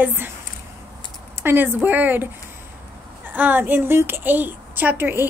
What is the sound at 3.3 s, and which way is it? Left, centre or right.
A woman's voice, right.